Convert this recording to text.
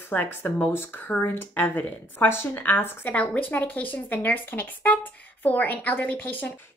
Reflects the most current evidence. Question asks about which medications the nurse can expect for an elderly patient.